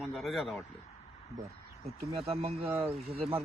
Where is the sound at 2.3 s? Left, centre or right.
Right.